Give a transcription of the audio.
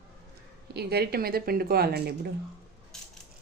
ఈ గరిటె మీద పిండుకోవాలండి ఇప్పుడు.